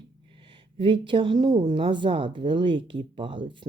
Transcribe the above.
Відтягнув назад великий палець.